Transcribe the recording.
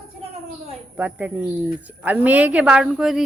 পাতা নিয়ে নিয়েছি। আর মেয়েকে বারণ করে।